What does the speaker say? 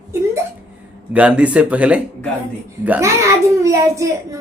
എന്ത്? ഗാന്ധി സെ പെഹലെ ഗാന്ധി. ഗാന്ധി. ഞാൻ ആദ്യം വിചാരിച്ച്.